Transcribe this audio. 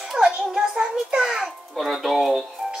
お人形さんみたい。 Or a doll.